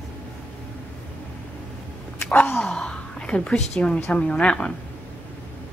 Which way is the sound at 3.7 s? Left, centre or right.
Centre.